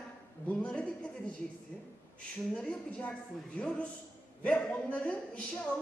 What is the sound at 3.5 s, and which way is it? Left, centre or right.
A woman's voice, centre.